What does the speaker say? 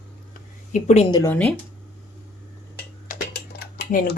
ఇప్పుడు ఇందులోనే నేను